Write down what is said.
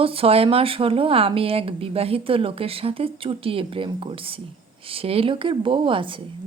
6 মাস হলো আমি এক বিবাহিত লোকের সাথে চুটিয়ে প্রেম করছি। সেই লোকের বউ আছে।